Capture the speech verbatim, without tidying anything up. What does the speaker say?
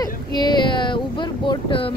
ये उबर बोट.